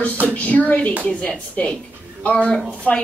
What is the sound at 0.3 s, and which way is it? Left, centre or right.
Speech, left.